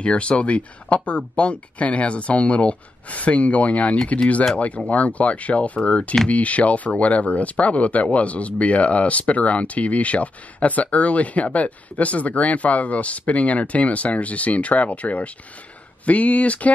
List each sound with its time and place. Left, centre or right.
0.0 s speech: left